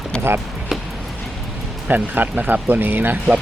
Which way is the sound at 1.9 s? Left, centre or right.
Right.